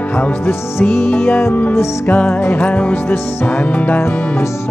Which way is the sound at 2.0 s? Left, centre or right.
Left.